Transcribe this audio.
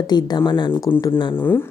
తీద్దామని అనుకుంటున్నాను.